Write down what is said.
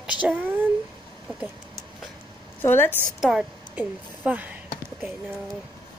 Action. Okay. So let's start in 5. Okay, now.